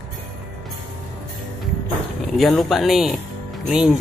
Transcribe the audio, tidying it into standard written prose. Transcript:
Jangan lupa nih, ini.